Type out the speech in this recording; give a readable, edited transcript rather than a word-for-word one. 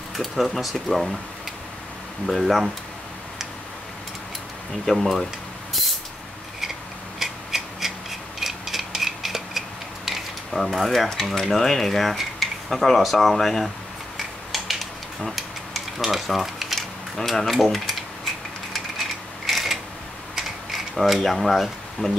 Kích thước nó xếp gọn 15 nhân cho 10. Rồi mở ra, mọi người nới này ra, nó có lò xo đây ha. Đó, có lò xo, nó ra nó bung. Rồi dặn lại mình.